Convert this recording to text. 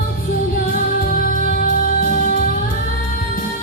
Co dá.